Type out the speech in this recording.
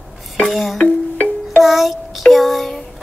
Feel like you're.